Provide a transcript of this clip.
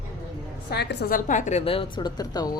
ಸಾಕ್ರಿ, ಸ್ವಲ್ಪ ಹಾಕ್ರಿ, ಅದು ಸುಡ್ತಿರ್ತಾವು.